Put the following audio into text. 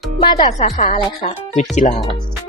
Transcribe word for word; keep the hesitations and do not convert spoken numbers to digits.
มาจากสาขาอะไรคะ วิทย์กีฬาครับ